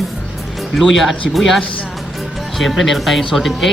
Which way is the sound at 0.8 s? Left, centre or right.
Centre.